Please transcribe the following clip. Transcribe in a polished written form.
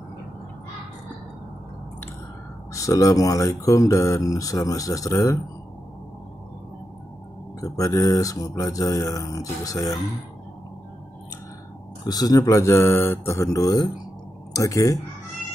Assalamualaikum dan selamat sejahtera kepada semua pelajar yang cikgu sayang, khususnya pelajar tahun 2. Okey.